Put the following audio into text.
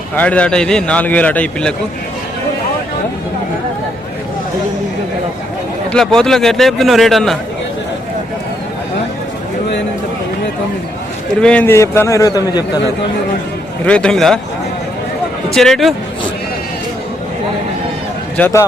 ఆడిదాట ఇది 4000 అట ఈ పిల్లకు. ఎట్లా పోతులకు ఎట్లా చెప్తున్నావు రేట్ అన్న? 28 చెప్తాను, 29 చెప్తాను. 29 ఇచ్చే రేటు? జత.